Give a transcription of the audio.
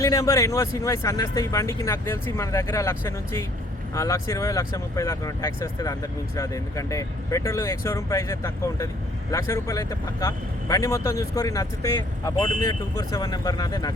Number NOC invoice అన్నీ వస్తాయి. ఈ బండికి నాకు తెలిసి మన దగ్గర లక్ష నుంచి 1,20,000, 1,30,000 దాకా ట్యాక్స్ వస్తుంది. అంతకు మించి రాదు. ఎందుకంటే petrol ex-showroom price తక్కువ ఉంటుంది. 1,00,000 రూపాయలు అయితే పక్కా. బండి మొత్తం చూసుకొని నచ్చితే ఆ బోర్డు మీద 247 నెంబర్ నాదే నాకు.